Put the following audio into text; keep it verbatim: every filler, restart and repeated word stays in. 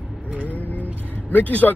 Men ki sa.